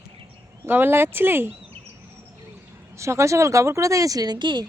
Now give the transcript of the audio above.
গোবর লাগাচ্ছিলি? সকাল সকাল গোবর কুড়াতে গেছিলি নাকি?